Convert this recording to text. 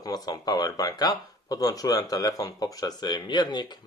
Pomocą powerbanka podłączyłem telefon poprzez miernik.